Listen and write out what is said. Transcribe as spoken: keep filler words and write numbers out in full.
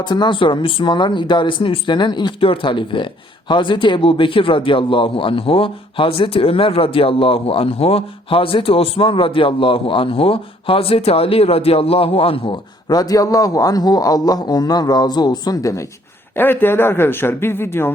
Vefatından sonra Müslümanların idaresini üstlenen ilk dört halife: Hazreti Ebu Bekir radıyallahu anhu, Hazreti Ömer radıyallahu anhu, Hazreti Osman radıyallahu anhu, Hazreti Ali radıyallahu anhu. Radıyallahu anhu, Allah ondan razı olsun demek. Evet değerli arkadaşlar, bir videonun